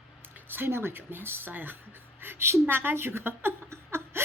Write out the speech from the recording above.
설명을 좀 했어요. 신나가지고.